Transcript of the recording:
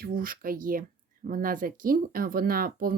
Вушка є. Вона повністю.